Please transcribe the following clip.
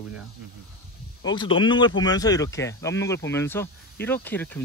그냥. 여기서 넘는 걸 보면서 이렇게, 넘는 걸 보면서 이렇게 이렇게.